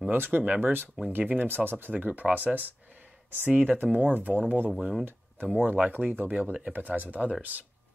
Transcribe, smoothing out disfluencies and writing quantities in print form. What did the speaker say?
Most group members, when giving themselves up to the group process, see that the more vulnerable the wound, the more likely they'll be able to empathize with others.